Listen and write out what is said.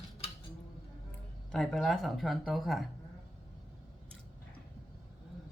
ใส่ปลาร้า2 ช้อนโต๊ะค่ะ